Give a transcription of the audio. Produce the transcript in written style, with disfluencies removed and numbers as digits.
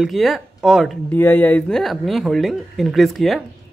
की है और DIIs ने अपनी होल्डिंग इंक्रीज़ की है।